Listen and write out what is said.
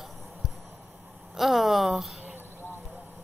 Oh.